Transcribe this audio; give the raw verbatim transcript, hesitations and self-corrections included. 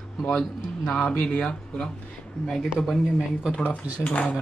बहुत नहा भी लिया पूरा। मैगी तो बन गया, मैगी को थोड़ा फिर से थोड़ा।